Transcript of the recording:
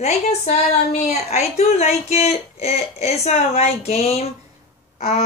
Like I said, I mean, I do like it. It is a right game.